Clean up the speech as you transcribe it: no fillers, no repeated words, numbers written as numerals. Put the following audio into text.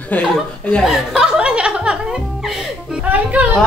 അയ്യോ.